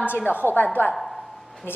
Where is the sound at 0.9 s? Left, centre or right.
Centre.